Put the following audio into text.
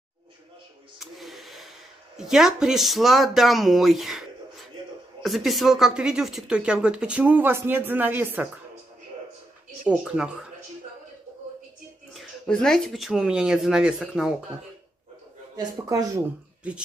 Я пришла домой. Записывала как-то видео в ТикТоке. Я говорю, почему у вас нет занавесок в окнах? Вы знаете, почему у меня нет занавесок на окнах? Сейчас покажу.